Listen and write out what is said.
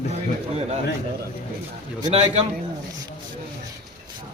Vinayakam.